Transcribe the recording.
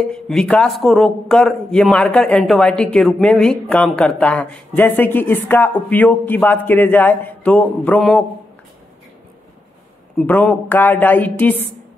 विकास को रोककर ये मार्कर एंटीबायोटिक के रूप में भी काम करता है। जैसे कि इसका उपयोग की बात करें जाए तो ब्रोंकाइटिस।